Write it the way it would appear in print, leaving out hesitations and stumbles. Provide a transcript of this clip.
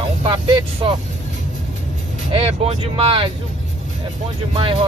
Um tapete só. É bom demais, viu? É bom demais.